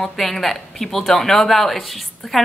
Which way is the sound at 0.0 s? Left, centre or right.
Centre.